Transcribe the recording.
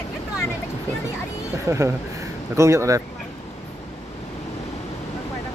Công nhận là đẹp.